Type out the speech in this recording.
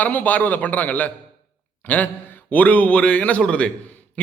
வாரமும் பார்வதை பண்ணுறாங்கல்ல. ஒரு ஒரு என்ன சொல்கிறது,